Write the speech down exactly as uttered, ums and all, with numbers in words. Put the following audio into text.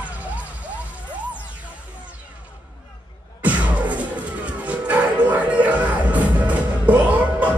Hey, boy,